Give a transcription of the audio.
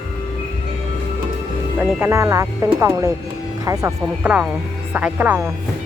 ตัวนี้ก็น่ารักเป็นกล่องเหล็กใครสะสมกล่องสายกล่อง